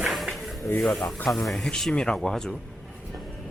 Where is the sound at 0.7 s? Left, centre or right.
Left.